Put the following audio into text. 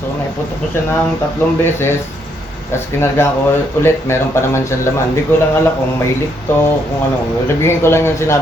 So naiputok ko siya ng tatlong beses. Tapos kinarga ko ulit, meron pa naman siyang laman. Hindi ko lang alam kung may leak to, kung ano. Reviewin ko lang yung sinabi.